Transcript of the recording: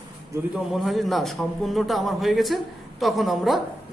যদি তোমার মনে হয় যে না সম্পূর্ণটা আমার হয়ে গেছে, তখন আমরা